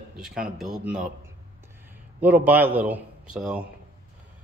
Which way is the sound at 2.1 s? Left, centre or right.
Centre.